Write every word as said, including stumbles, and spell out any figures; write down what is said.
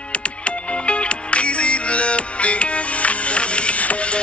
Easy to love me.